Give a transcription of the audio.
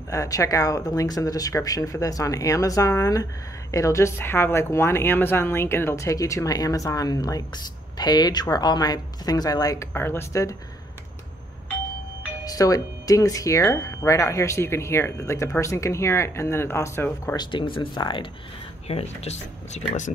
Check out the links in the description for this on Amazon. It'll just have like one Amazon link and it'll take you to my Amazon like page where all my things I like are listed. So it dings here, right out here, so you can hear, like the person can hear it, and then it also, of course, dings inside. Here, just so you can listen.